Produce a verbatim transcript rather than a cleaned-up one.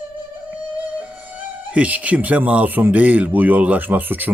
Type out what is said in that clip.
Hiç kimse masum değil bu yozlaşma suçundan.